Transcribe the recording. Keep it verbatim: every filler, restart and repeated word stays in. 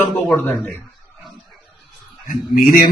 అనుకోకూడదండి. మీరేం.